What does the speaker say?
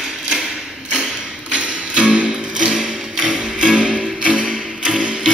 (no speech)